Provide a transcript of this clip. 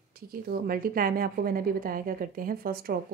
ठीक है, तो मल्टीप्लाई में आपको मैंने अभी बताया क्या करते हैं, फर्स्ट रो को।